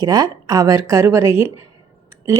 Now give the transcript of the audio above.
அவர் கருவறையில்.